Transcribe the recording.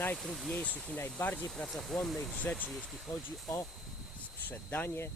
Najtrudniejszych i najbardziej pracochłonnych rzeczy, jeśli chodzi o sprzedanie.